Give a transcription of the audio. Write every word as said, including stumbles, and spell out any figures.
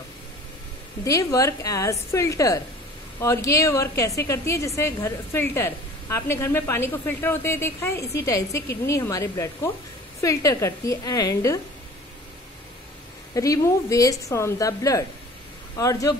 They work as filter. और ये work कैसे करती है? जैसे घर फिल्टर, आपने घर में पानी को फिल्टर होते हुए देखा है, इसी टाइप से किडनी हमारे ब्लड को फिल्टर करती है and remove waste from the blood. और जो।